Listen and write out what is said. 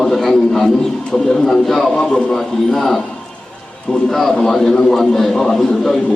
จากการแข่งขัน สมเด็จพระนางเจ้าพระบรมราชินีนาถ ทูลเกล้าถวายเหรียญรางวัลแด่พระบาทสมเด็จเจ้าอยู่หัว